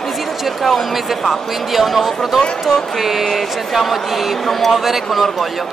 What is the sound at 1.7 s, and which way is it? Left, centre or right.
A man's voice, centre.